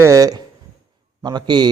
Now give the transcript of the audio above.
మనకి.